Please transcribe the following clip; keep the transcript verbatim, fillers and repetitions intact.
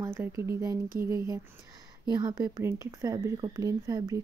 करके डिज़ाइन की गई है। यहाँ पे प्रिंटेड फैब्रिक और प्लेन फैब्रिक।